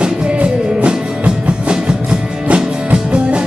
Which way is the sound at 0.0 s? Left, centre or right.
Right.